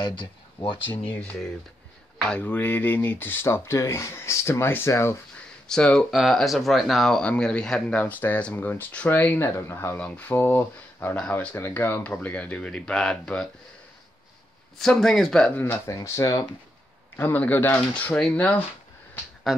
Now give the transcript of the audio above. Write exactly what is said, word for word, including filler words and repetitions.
Watching YouTube. I really need to stop doing this to myself. So, uh, as of right now, I'm gonna be heading downstairs. I'm going to train. I don't know how long for. I don't know how it's gonna go. I'm probably gonna do really bad, but something is better than nothing. So, I'm gonna go down and train now. And